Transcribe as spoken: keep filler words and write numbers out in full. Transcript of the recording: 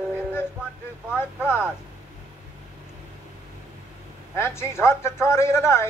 In this one two five class. And she's hot to trot here today.